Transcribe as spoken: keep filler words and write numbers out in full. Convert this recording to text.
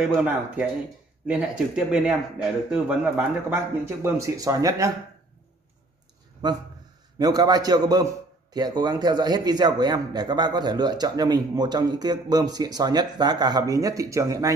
Bơm nào thì hãy liên hệ trực tiếp bên em để được tư vấn và bán cho các bác những chiếc bơm xịn sò nhất nhé. Vâng, nếu các bác chưa có bơm thì hãy cố gắng theo dõi hết video của em để các bác có thể lựa chọn cho mình một trong những chiếc bơm xịn sò nhất, giá cả hợp lý nhất thị trường hiện nay.